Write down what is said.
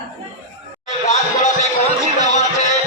গাছগুলোতে কলসি দেওয়া আছে।